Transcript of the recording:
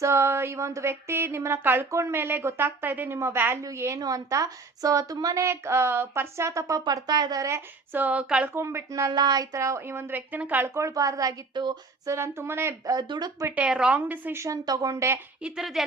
So ಈ ಒಂದು ವ್ಯಕ್ತಿ ನಿಮ್ಮನ್ನ ಕಳ್ಕೊಂಡ್ಮೇಲೆ ಗೊತ್ತಾಗ್ತಾ ಇದೆ ನಿಮ್ಮ ವ್ಯಾಲ್ಯೂ ಏನು ಅಂತ. ಸೊ ತುಂಬಾನೇ ಪಶ್ಚಾತ್ತಾಪ ಪಡ್ತಾ ಇದ್ದಾರೆ. ಸೊ ಕಳ್ಕೊಂಡ್ಬಿಟ್ನಲ್ಲ, ಈ ತರ ಈ ಒಂದು ವ್ಯಕ್ತಿನ ಕಳ್ಕೊಳ್ಬಾರ್ದಾಗಿತ್ತು, ಸೊ ನಾನು ತುಂಬಾನೇ ದುಡುಕ್ಬಿಟ್ಟೆ, ರಾಂಗ್ ಡಿಸಿಷನ್ ತಗೊಂಡೆ, ಈ ಥರದ್ದು.